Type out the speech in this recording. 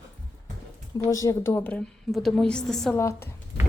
Боже, як добре. Будемо їсти салати.